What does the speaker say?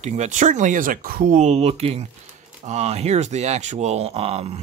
But certainly is a cool looking. Here's the actual.